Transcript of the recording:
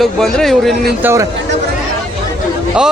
ಬಂದ್ರೆ ಇವ್ರು ಇಲ್ಲಿ ನಿಂತವ್ರೆ.